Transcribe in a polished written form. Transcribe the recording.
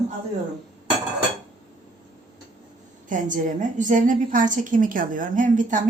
Alıyorum tencereme. Üzerine bir parça kemik alıyorum. Hem vitamin.